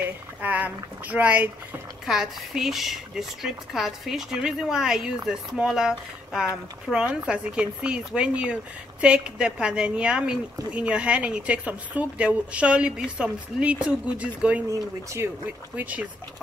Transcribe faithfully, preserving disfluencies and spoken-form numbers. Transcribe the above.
Um, dried catfish, the stripped catfish. The reason why I use the smaller um, prawns, as you can see, is when you take the pounded yam in, in your hand and you take some soup, there will surely be some little goodies going in with you, which is